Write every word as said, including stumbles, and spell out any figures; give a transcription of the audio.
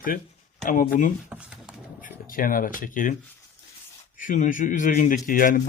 Ama bunun şöyle kenara çekelim. Şunun şu üzerindeki yani.